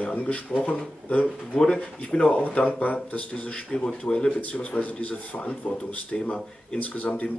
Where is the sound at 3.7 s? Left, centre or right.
Centre.